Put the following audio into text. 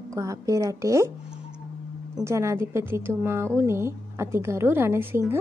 අපේ රටේ ජනාධිපතිතුමා වුණේ අතිගරු රණසිංහ.